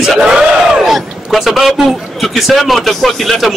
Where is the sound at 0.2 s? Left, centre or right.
Right.